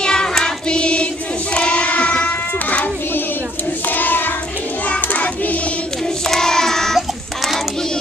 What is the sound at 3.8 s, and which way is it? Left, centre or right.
Child singing, left.